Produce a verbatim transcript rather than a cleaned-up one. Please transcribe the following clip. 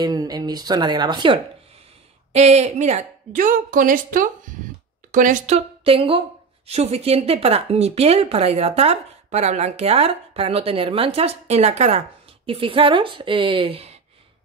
En, en mi zona de grabación. Eh, mirad, yo con esto, con esto tengo suficiente para mi piel, para hidratar, para blanquear, para no tener manchas en la cara. Y fijaros, eh,